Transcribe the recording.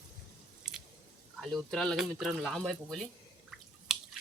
खाली उतरायला लागेल मित्रांनो, लांब आहे पोगोली.